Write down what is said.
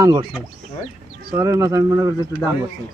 ডাঙ্গর size. চরের মাছ আমি মনে করছি একটু ডাঙ্গর সাইজ।